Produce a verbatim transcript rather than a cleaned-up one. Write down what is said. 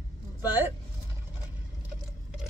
But